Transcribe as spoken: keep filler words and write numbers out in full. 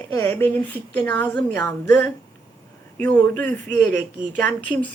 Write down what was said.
E, benim sütten ağzım yandı. Yoğurdu üfleyerek yiyeceğim. Kimse